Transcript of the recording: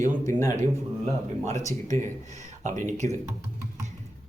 பின்னாடியும் ஃபுல்லாக அப்படி மறைச்சிக்கிட்டு அப்படி நிற்கிது.